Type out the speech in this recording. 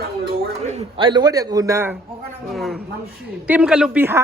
Ay, luwa di ang una. Team Kalubihan.